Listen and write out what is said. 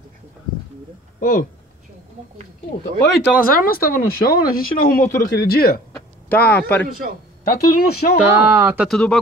Ô. Oi, então as armas estavam no chão, né? A gente não arrumou tudo aquele dia? Tá, para. Tá tudo no chão, tá tudo.